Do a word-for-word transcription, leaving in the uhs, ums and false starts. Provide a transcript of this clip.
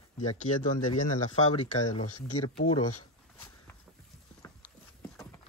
Y aquí es donde viene la fábrica de los Gyr puros.